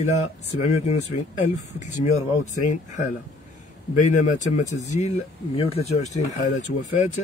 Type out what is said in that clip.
إلى 772,394 حالة، بينما تم تسجيل 123 حالة وفاة.